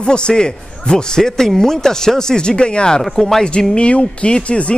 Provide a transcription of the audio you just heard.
Você tem muitas chances de ganhar com mais de 1.000 kits.